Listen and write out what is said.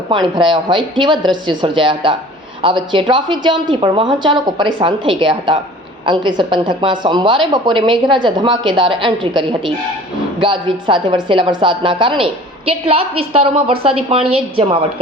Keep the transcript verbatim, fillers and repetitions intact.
પાણી ભરાયા હોય તેવા દ્રશ્યો સર્જાયા હતા. આ વચ્ચે ટ્રાફિક જામથી પણ વાહન ચાલકો પરેશાન થઈ ગયા હતા. અંકલેશ્વર પંથકમાં સોમવારે બપોરે મેઘરાજા ધમાકેદાર એન્ટ્રી કરી હતી. ગાજવીજ સાથે વરસેલા વરસાદના કારણે કેટલાક વિસ્તારોમાં વરસાદી પાણીએ જમાવટ.